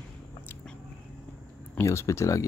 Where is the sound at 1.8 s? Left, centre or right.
Left.